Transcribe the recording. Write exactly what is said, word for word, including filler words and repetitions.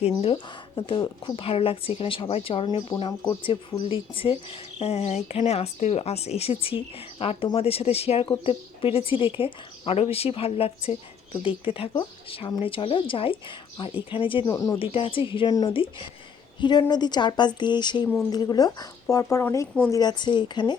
কেন্দ্র। তো খুব ভালো লাগছে, এখানে সবাই চরণে প্রণাম করছে, ফুল দিচ্ছে। এখানে আসতে আস এসেছি আর তোমাদের সাথে শেয়ার করতে পেরেছি দেখে আরও বেশি ভালো লাগছে। তো দেখতে থাকো, সামনে চলো যাই। আর এখানে যে নদীটা আছে হিরণ নদী, হিরণ নদী চারপাশ দিয়ে সেই মন্দিরগুলো, পরপর অনেক মন্দির আছে এখানে।